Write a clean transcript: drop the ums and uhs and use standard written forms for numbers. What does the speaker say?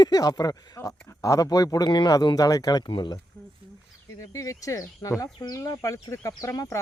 அப்புறம் அதை போய் பிடுங்கினீங்கன்னா அதுவும் தலை கிளைக்குமில்ல. இது எப்படி வச்சு நல்லா ஃபுல்லாக பழுத்ததுக்கு அப்புறமா.